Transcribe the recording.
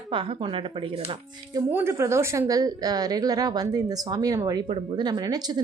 சிறப்பாக கொண்டாடப்படுகிறதாம். இந்த 3 பிரதோஷங்கள் ரெகுலராக வந்து இந்த சுவாமியை நம்ம வழிபடும் போது நம்ம நினச்சது.